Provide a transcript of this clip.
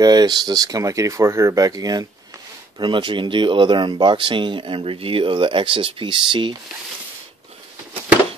Guys, this is Mike 84 here, back again. Pretty much we can do another unboxing and review of the XSPC.